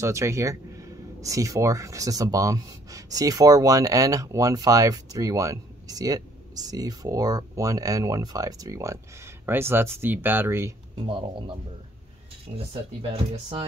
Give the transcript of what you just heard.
So it's right here, C4, because it's a bomb. C41N1531. You see it? C41N1531. Right, so that's the battery model number. I'm gonna set the battery aside.